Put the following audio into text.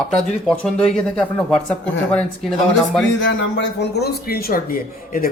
আপনার যদি পছন্দ হয়ে গিয়ে থাকে, আপনারা হোয়াটসঅ্যাপ করতে পারেন স্ক্রিনে দেওয়া নাম্বারে। স্ক্রিনে দেওয়া নাম্বারে ফোন করুন স্ক্রিনশট নিয়ে। এ দেখুন।